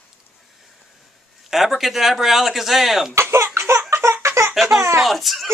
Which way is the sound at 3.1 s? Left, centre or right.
Right.